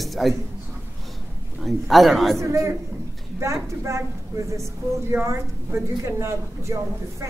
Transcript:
I don't know. Mr. Mayor, back to back with the schoolyard, but you cannot jump the fence.